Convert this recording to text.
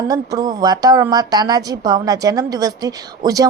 આનંદપૂર્વક વાતાવરણમાં તાનાજી ભાવના જન્મદિવસની ઉજવણી.